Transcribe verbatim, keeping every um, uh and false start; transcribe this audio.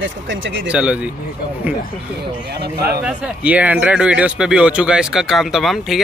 इसको कंचे की। चलो जी, ये हंड्रेड वीडियोस पे भी हो चुका है इसका काम तमाम, ठीक है।